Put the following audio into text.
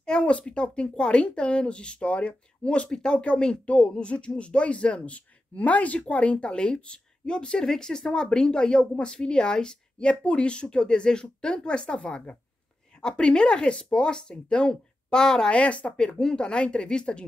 É um hospital que tem 40 anos de história, um hospital que aumentou nos últimos 2 anos mais de 40 leitos, e observei que vocês estão abrindo aí algumas filiais, e é por isso que eu desejo tanto esta vaga. A primeira resposta, então, para esta pergunta na entrevista de